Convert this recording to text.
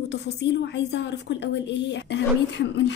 وتفاصيله، عايزه أعرفكم الأول إيه هي أهمية.